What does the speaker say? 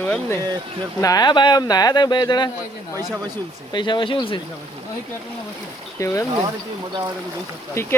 એમ ને? નાયા ભાઈ, આમ નાયા તમે બે જણા? પૈસા વસૂલ છે. પૈસા વસૂલ છે. એવું એમ ને? મજા આવે, તમે જોઈ શકતા. ટિકિટ.